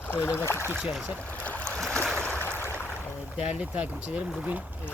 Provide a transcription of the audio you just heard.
Böyle vakit geçiyor arkadaşlar. Değerli takipçilerim, bugün